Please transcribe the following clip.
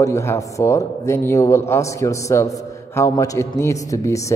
You have 4. Then you will ask yourself how much it needs to be.